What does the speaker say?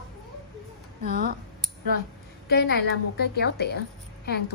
Đó. Rồi, cây này là một cây kéo tỉa hàng.